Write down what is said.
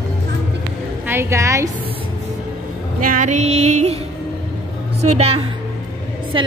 Hai guys, ini hari sudah.